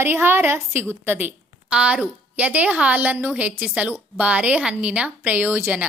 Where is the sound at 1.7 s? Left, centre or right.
Right.